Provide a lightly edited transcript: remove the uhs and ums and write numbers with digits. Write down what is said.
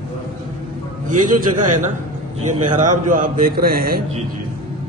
ये जो जगह है ना, ये मेहराब जो आप देख रहे हैं, जी जी।